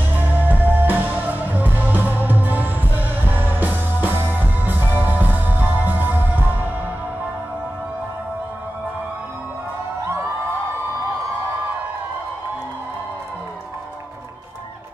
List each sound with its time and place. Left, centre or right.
0.1 s music: right